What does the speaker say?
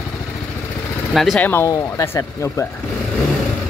Nanti saya mau tes set, nyoba.